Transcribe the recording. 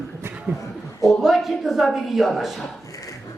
Ola ki kıza biri yanaşa.